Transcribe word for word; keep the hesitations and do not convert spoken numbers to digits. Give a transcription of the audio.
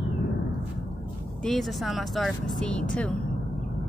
These are some I started from seed too.